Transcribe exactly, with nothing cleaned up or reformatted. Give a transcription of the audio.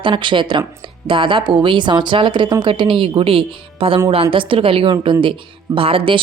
క్షేత్రం. దాదాపు వెయ్యి సంవత్సరాల క్రితం కట్టిన ఈ గుడి పదమూడు అంతస్తులు కలిగి ఉంటుంది. భారతదేశం.